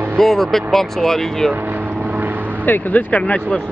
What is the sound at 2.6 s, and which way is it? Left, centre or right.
Speech, left.